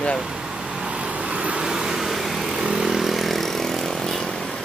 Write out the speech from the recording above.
(no speech)